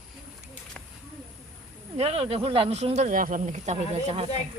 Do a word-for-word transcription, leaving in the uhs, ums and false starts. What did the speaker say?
ফুল আমি সুন্দর রাখলাম নাকি তা হয়ে যাচ্ছে।